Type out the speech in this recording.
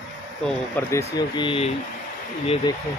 तो परदेसियों की ये देखें।